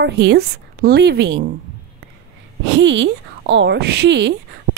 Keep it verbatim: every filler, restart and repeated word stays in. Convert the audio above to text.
His living. He or she.